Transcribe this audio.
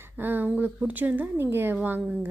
உங்களுக்கு பிடிச்சிருந்தா நீங்கள் வாங்குங்க.